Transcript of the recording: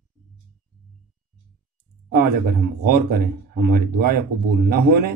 आज अगर हम गौर करें, हमारी दुआएं कबूल न होने।